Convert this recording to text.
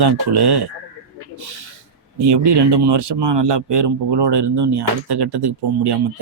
தான் கூலு. நீ எப்படி 2-3 வருஷமா நல்லா பேரும் புகழோடு இருந்தும் நீ அடுத்த கட்டத்துக்கு போக முடியாமல்.